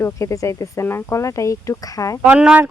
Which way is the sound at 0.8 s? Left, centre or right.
Left.